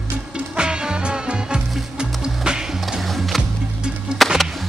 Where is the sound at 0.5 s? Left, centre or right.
Right.